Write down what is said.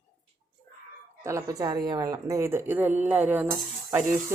തിളപ്പിച്ചാറിയ വെള്ളം. ഇതെല്ലാവരും ഒന്ന് പരീക്ഷിച്ച്.